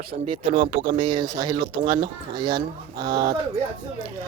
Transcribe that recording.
Andito naman po kami ngayon sa Hilutungan, no? Ayan. At